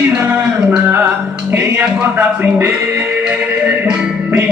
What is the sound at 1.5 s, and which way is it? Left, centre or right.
Speech, right.